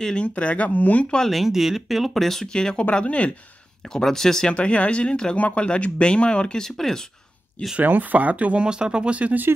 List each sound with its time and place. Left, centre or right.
0.0 s speech: left
1.3 s speech: centre
2.5 s speech: centre
3.9 s speech: centre
4.5 s speech: left
6.6 s speech: centre
7.8 s speech: right
8.6 s speech: centre